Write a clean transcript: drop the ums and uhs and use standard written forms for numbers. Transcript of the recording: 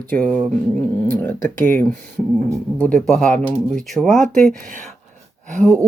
Такий буде погано відчувати.